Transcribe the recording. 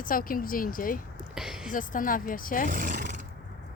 Całkiem gdzie indziej. Zastanawia się.